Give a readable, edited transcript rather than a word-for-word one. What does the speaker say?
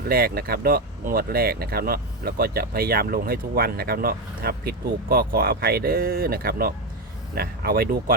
แรกนะครับเนาะงวดแรกนะครับเนาะแล้วก็จะพยายามลงให้ทุกวันนะครับเนาะถ้าผิดถูกก็ขออภัยเด้อนะครับเนาะ นะเอาไว้ดูก่อน